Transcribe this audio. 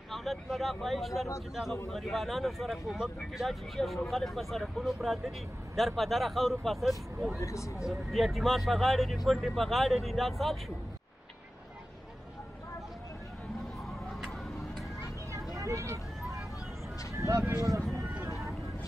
دولت نه دا خواهش لرم چې دغه غریبانانو سره کومک وکړي. دا چې شو خلک په سړکونو پراته دي، در په دره خاورو په سر شو، یتیمان په غاړې دي، کونډې په غاړې دي، دا سال شو.